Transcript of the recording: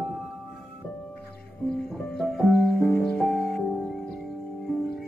(no speech)